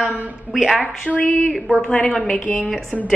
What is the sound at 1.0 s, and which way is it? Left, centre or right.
A woman's voice, left.